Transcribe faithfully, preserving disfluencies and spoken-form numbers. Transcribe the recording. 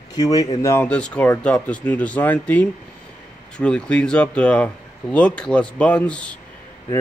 Q eight, and now this car adopt this new design theme. This really cleans up the, the look, less buttons.